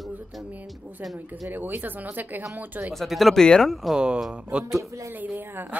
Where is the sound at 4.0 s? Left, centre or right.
Centre.